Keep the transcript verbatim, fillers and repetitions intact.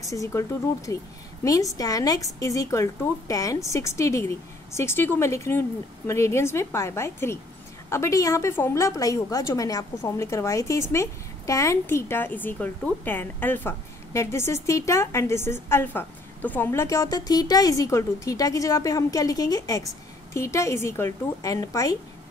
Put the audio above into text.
Is equal to root three means tan x is equal to tan sixty degree. Sixty को मैं लिख रही हूँ रेडियंस में pi by three. अब बेटे यहाँ पे फॉर्मूला अप्लाई होगा जो मैंने आपको फॉर्मूले करवाए थे इसमें, tan theta is equal to tan alpha. Let this is theta and this is alpha. तो फॉर्मूला क्या होता है, theta is equal to, theta की जगह पे हम क्या लिखेंगे x, theta is equal to n pi।